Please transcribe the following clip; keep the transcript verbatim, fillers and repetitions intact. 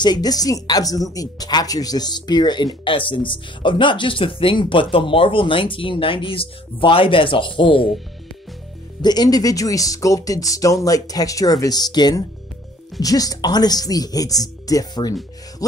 Say, this thing absolutely captures the spirit and essence of not just the Thing, but the Marvel nineteen nineties vibe as a whole. The individually sculpted stone-like texture of his skin just honestly hits different.